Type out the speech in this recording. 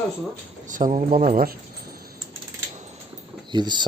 Sen onu bana ver. 7.